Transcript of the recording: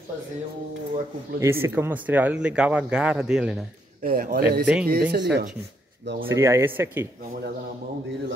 Fazer a cúpula de Esse que eu mostrei, olha legal a garra dele, né? É, olha, esse aqui, bem esse ali, certinho. Ó. Seria esse aqui. Dá uma olhada na mão dele lá.